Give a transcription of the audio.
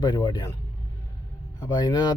പരിപാടിയാണ്. അപ്പോൾ അതിന്.